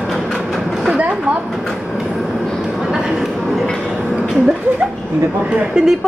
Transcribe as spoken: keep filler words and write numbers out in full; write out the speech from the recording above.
Sudah, mop? Sudah. Hindi pa. Hindi pa.